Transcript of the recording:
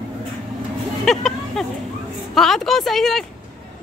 हाथ को सही रख।